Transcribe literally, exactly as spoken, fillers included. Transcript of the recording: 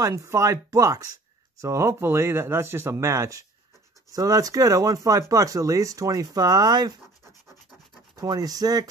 Five bucks. So hopefully that, that's just a match. So that's good. I won five bucks at least. twenty-five, twenty-six.